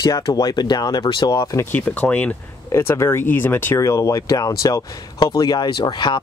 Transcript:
You have to wipe it down ever so often to keep it clean. It's a very easy material to wipe down. So hopefully you guys are happy.